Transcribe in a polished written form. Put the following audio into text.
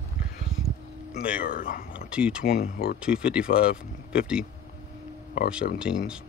They are 220 or 255 50 R17s.